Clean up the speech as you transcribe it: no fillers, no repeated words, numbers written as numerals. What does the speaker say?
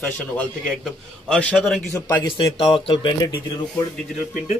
Fashion world থেকে একদম অসাধারণ কিছু পাকিস্তানি তাওয়াক্কাল ব্র্যান্ডের ডিজিটাল উপর ডিজিটাল প্রিন্টের।